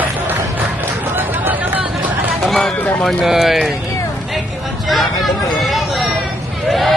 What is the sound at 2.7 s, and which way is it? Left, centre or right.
Speech, left.